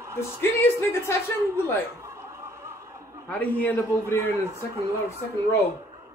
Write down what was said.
The skinniest nigga touch him, you be like, how did he end up over there in the second row?